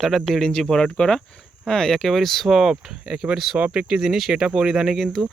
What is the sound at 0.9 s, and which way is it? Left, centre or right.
Speech, left.